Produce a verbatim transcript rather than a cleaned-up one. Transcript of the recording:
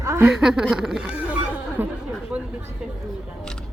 못 보는 게 좋겠습니다.